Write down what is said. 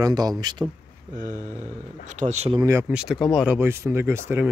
Da almıştım. Kutu açılımını yapmıştık ama araba üstünde gösteremedim.